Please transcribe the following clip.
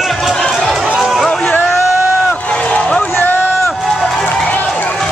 Oh yeah! Oh yeah!